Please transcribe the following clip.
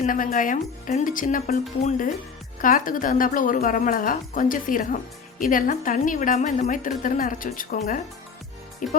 சின்ன வெங்காயம், 2 சின்ன பல் பூண்டு, காரத்துக்கு தகுந்தாப்புல ஒரு வரமிளகா, கொஞ்சம் சீரகம். இதெல்லாம் தண்ணி விடாமல் இந்த மாதிரி திரு திருன்னு அரைச்சி வச்சுக்கோங்க. இப்போ